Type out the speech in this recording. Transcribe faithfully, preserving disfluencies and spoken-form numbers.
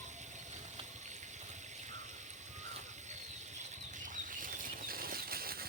(no speech)